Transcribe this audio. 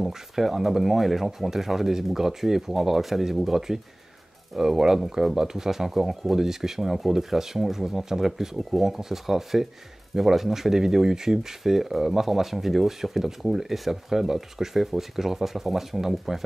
Donc je ferai un abonnement et les gens pourront télécharger des e-books gratuits et pourront avoir accès à des e-books gratuits. Voilà, donc tout ça c'est encore en cours de discussion et en cours de création. Je vous en tiendrai plus au courant quand ce sera fait. Mais voilà, sinon je fais des vidéos YouTube, je fais ma formation vidéo sur Freedom School et c'est à peu près tout ce que je fais. Il faut aussi que je refasse la formation d'un book.fr.